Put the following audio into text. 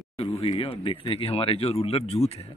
शुरू हुई है और देखते हैं कि हमारे जो रूरल यूथ है।